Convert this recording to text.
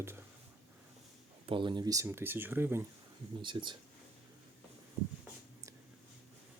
Опалення 8 тисяч гривень в місяць.